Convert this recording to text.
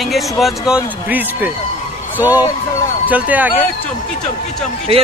आएंगे सुभाषगंज ब्रिज पे। सो चलते हैं आगे। चमकी चमकी चमकी। ये।